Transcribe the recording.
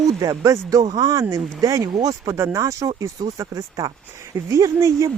Буде бездоганним в день Господа нашого Ісуса Христа. Вірний є.